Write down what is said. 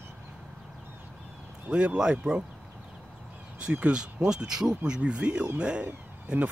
Live life, bro. See, because once the truth was revealed, man, and the